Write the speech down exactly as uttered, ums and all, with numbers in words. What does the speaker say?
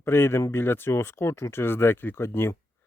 Прийдемо біля цього скотчу через декілька днів.